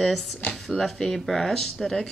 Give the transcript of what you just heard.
This fluffy brush that I